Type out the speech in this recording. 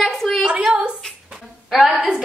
Next week. Adios. I like this.